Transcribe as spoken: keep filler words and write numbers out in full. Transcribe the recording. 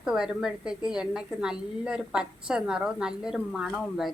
വരുമ്പോഴത്തേക്ക് എണ്ണയ്ക്ക് നല്ലൊരു പച്ച നിറവും നല്ലൊരു മണവും വരും.